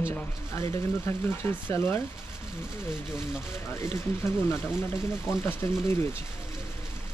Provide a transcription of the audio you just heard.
আর এটা কিন্তু থাকবে হচ্ছে সালোয়ার, এই যে ওড়না। আর এটা কিন্তু থাকবে ওড়নাটা, ওড়নাটা কিন্তু কন্ট্রাস্টের মধ্যেই রয়েছে।